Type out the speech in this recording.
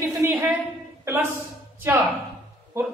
कितनी है? +4। और।